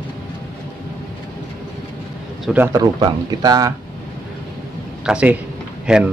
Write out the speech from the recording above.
Sudah terlubang, kita kasih hand.